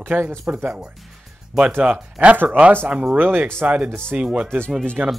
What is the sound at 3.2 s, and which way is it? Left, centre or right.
Speech, right.